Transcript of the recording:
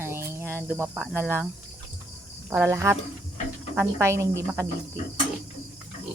Ayan, dumapa na lang. Para lahat pantay na hindi makadidi.